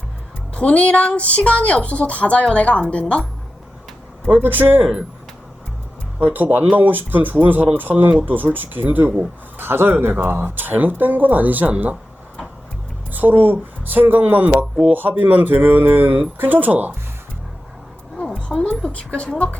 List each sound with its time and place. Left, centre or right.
0.5 s a woman's voice: left
4.4 s speech: right
6.1 s speech: right
13.1 s speech: right
18.4 s music: left
18.9 s a woman's voice: left